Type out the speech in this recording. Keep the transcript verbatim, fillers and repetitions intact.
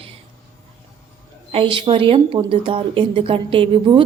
ఐశ్వర్యం పొందుతారు. ఎందుకంటే విభూతి.